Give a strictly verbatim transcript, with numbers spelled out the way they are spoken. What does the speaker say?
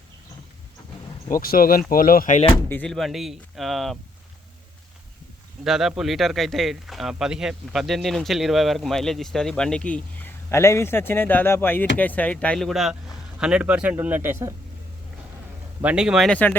Volkswagen polo highline diesel బండి. ఆ, దాదాపు లీటర్కి అయితే పదిహే పద్దెనిమిది నుంచి ఇరవై వరకు మైలేజ్ ఇస్తుంది. బండికి అలాయ్ వీల్స్ వచ్చినాయి. దాదాపు ఐదుటికి సైడ్ టైర్లు కూడా హండ్రెడ్ పర్సెంట్ ఉన్నట్టే సార్. బండికి మైనస్ అంటే.